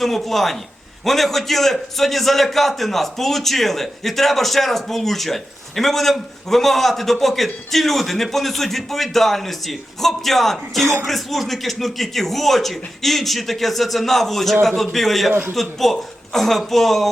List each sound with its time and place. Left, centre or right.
0.0 s a man's voice: centre